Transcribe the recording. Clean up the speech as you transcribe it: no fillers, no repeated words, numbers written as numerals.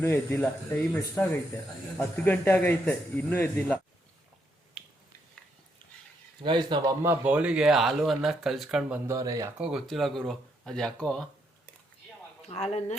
ಇನ್ನೂ ಎದ್ದಿಲ್ಲ. ಟೈಮ್ ಎಷ್ಟಾಗೈತೆ? 10 ಗಂಟೆ ಆಗೈತೆ, ಇನ್ನೂ ಎದ್ದಿಲ್ಲ. ಗೈಸ್, ನಮ್ಮಮ್ಮ ಬೌಲಿಗೆ ಹಾಲು ಅನ್ನ ಕಲ್ಸ್ಕೊಂಡು ಬಂದವ್ರೆ. ಯಾಕೋ ಗೊತ್ತಿಲ್ಲ ಗುರು, ಅದು ಯಾಕೋ. ಹಾಲನ್ನು.